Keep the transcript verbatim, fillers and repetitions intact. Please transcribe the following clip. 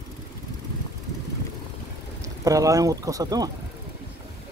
Pra lá é um outro calçadão, ó.